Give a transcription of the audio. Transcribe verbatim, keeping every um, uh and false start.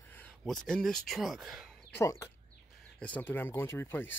What's in this truck trunk is something I'm going to replace.